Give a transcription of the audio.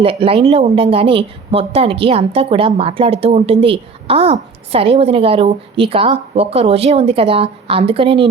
లైన్లో ఉండంగానే మొత్తానికి అంతా కూడా మాట్లాడుతూ ఉంటుంది. సరే వదిన గారు, ఇక ఒక్క రోజే ఉంది కదా, అందుకనే నేను.